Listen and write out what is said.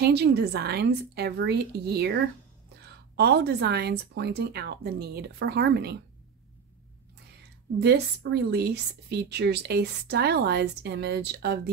Changing designs every year, all designs pointing out the need for harmony. This release features a stylized image of the